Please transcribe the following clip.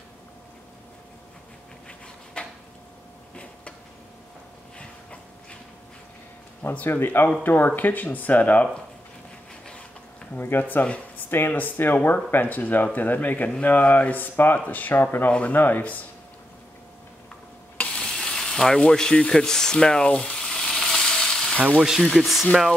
Once we have the outdoor kitchen set up, and we got some stainless steel workbenches out there, that'd make a nice spot to sharpen all the knives. I wish you could smell. I wish you could smell.